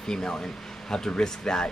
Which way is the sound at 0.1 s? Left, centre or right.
Centre.